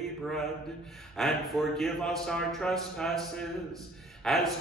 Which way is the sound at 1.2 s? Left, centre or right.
Centre.